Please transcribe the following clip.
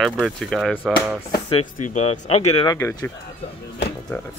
Garbage, you guys. 60 bucks. I'll get it. I'll get it, Chief.